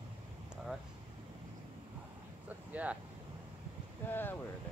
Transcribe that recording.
All right. Yeah. Yeah, we're there.